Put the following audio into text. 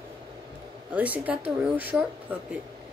At least it got the real shark puppet.